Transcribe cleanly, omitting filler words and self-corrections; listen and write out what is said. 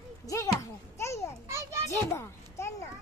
Jeda. Jeda.